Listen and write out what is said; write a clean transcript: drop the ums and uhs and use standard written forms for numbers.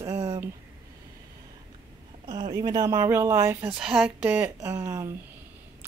Even though my real life is hectic,